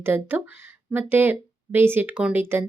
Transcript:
ಮತ್ತು ಬೇಯಿಸಿಟ್ಕೊಂಡಿದ್ದಂಥ.